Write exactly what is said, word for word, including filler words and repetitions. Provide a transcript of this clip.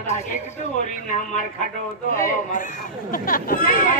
एक तो वरी ना मार खाटो होतो, हवा मार.